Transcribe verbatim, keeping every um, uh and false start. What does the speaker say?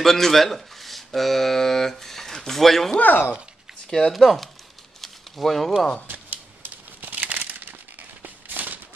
Bonne nouvelle. Euh, voyons voir ce qu'il y a là-dedans. Voyons voir.